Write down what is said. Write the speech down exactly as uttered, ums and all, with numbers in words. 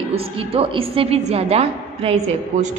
उसकी तो इससे भी ज़्यादा प्राइस है, कॉस्ट।